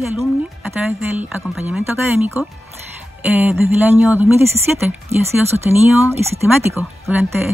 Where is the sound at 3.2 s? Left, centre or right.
Centre.